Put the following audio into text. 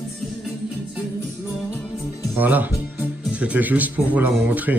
Voilà, c'était juste pour vous la montrer.